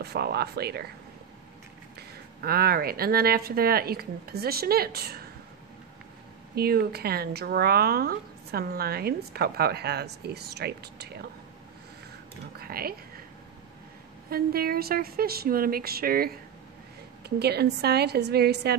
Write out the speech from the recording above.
Fall off later. All right, and then after that, you can position it. You can draw some lines. Pout Pout has a striped tail. Okay. And there's our fish. You want to make sure you can get inside his very sad